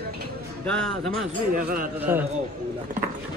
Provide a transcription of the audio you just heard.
دا زما زوی دی، هغه راته دا دغه وښوله.